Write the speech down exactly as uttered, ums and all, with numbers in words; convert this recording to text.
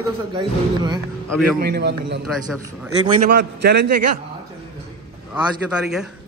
तो sir guys दो दिन है अभी हम महीने बाद मिलना। ट्राइसेप्स एक महीने बाद चैलेंज है क्या? आज क्या तारीख है?